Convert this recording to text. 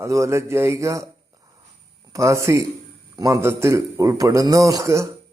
അതുപോലെ ജൈക പാസി മതത്തിൽ ഉൾപ്പെടുന്നവർക്ക്.